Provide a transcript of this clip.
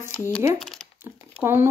Filha, com